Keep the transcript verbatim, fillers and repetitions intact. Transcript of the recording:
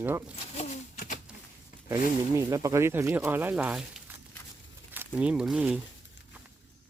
เนาะ แถวนี้บ่มีแล้วปกติแถวนี้อ๋อหลายๆอันนี้บ่มี